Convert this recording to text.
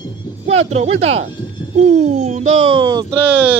4, vuelta. 1, 2, 3.